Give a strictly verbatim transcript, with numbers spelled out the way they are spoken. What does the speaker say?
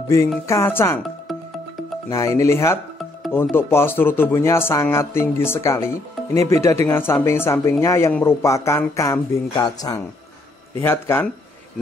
Kambing kacang. Nah, ini lihat untuk postur tubuhnya sangat tinggi sekali. Ini beda dengan samping-sampingnya yang merupakan kambing kacang. Lihat kan?